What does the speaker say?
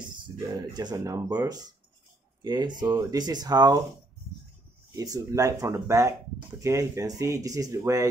Just a numbers. Okay, so this is how it's like from the back. Okay, you can see this is where.